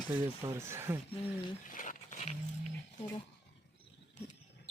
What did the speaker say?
ते परस। चलो।